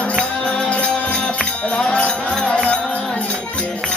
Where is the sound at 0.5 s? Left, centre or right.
Left.